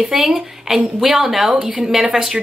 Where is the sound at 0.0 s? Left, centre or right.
Centre.